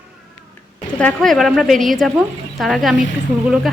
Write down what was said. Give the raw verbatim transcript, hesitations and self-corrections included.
তো দেখো, এবার আমরা বেরিয়ে যাব। তার আগে আমি একটু ফুলগুলোকে।